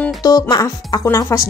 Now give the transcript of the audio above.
Untuk, maaf, aku nafas.